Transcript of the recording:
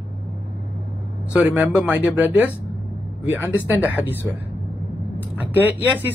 So remember, my dear brothers, we understand the hadith well. Okay, yes, he